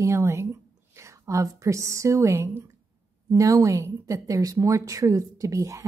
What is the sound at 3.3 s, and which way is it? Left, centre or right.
A woman's voice, right.